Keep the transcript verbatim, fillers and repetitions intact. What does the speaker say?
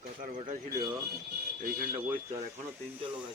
কাকার বেটা ছিল, এইখানটা বসতো, আর এখনো তিনটে লোক আছে।